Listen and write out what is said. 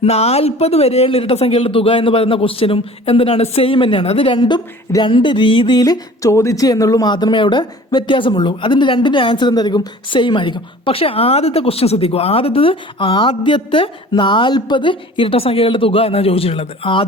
40 വരെയുള്ള ഇരട്ട സംഖ്യകളുടെ തുക എന്ന് പറയുന്ന ക്വസ്റ്റ്യനും എന്തിനാണ്? സെയിം തന്നെയാണ്. അത് രണ്ടും രണ്ട് രീതിയിൽ ചോദിച്ചു എന്നുള്ളൂ മാത്രമേ അവിടെ വ്യത്യാസമുള്ളൂ. അതിന്റെ രണ്ടിന്റെ ആൻസർ എന്തായിരിക്കും? സെയിം ആയിരിക്കും. പക്ഷേ ആദ്യത്തെ ക്വസ്റ്റ്യൻ ശ്രദ്ധിക്കുക. ആദ്യത്തെ 40 ഇരട്ട സംഖ്യകളുടെ തുക എന്നാണ് ചോദിച്ചിട്ടുള്ളത്.